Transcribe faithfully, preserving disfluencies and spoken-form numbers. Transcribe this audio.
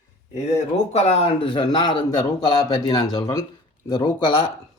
இது ரூக்கலான்னு சொன்னால், இந்த ரூக்கலா பற்றி நான் சொல்கிறேன். இந்த ரூக்கலா.